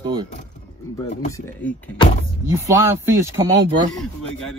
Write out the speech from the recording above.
Story. Bro, let me see that 8K. You flying fish, come on, bro.